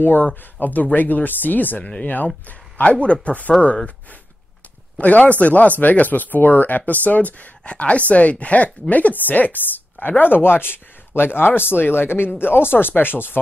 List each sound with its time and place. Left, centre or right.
0.0 s speech: left